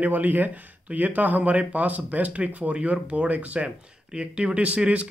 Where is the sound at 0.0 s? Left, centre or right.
Right.